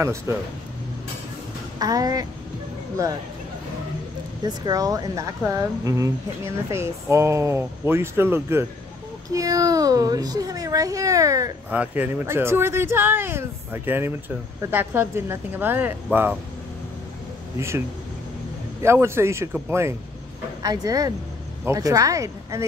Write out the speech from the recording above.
Of stuff. Look, this girl in that club hit me in the face. Oh, well, you still look good. Thank you. She hit me right here. I can't even tell. Like 2 or 3 times. I can't even tell. But that club did nothing about it. Wow. You should, yeah, I would say you should complain. I did. Okay. I tried. And they